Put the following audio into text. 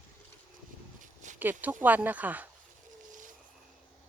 เก็บทุกวันนะคะ